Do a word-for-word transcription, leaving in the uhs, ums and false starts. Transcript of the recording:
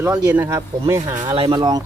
ร้อนเย็นนะครับ ผมไม่หาอะไรมาลอง